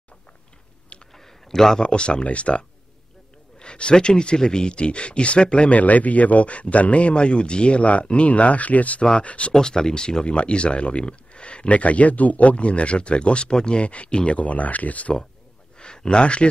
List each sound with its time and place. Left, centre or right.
1.1 s a sound: centre
1.8 s speech: left
2.2 s speech: left
3.5 s speech: left
5.7 s speech: left
7.8 s speech: left
9.1 s speech: left
9.5 s speech: left
10.3 s speech: left
13.5 s speech: left
13.7 s speech: left
15.8 s speech: left